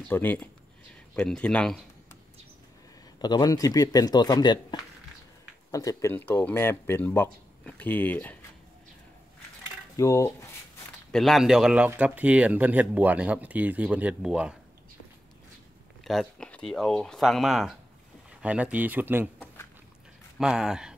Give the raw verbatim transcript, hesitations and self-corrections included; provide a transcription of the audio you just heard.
ตัวนี้เป็นที่นั่ง แล้วก็มันสิเป็นตัวสำเร็จ มันจะเป็นตัวแม่เป็นบล็อกที่อยู่เป็นร้านเดียวกันแล้วกับที่อันเพิ่นเฮ็ดบัวนี่ครับ ที่ที่เพิ่นเฮ็ดบัวก็ที่เอาสร้างมาให้นาตีชุดหนึ่งมา